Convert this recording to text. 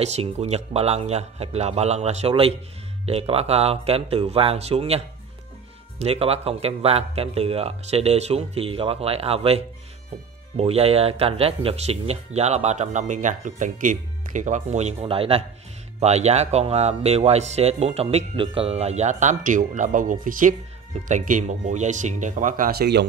Xịn của Nhật Ba Lăng nha, hoặc là Ba Lăng ra 6 ly để các bác kém từ vang xuống nha. Nếu các bác không kém vang, kém từ CD xuống thì các bác lấy AV. Bộ dây Canret Nhật xịn nha, giá là 350.000 được tặng kèm khi các bác mua những con đẩy này. Và giá con BYCS 400X được là giá 8 triệu đã bao gồm phí ship, được tặng kèm một bộ dây xịn để các bác sử dụng.